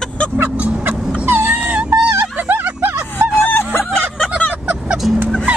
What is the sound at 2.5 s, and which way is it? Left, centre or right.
Music, right.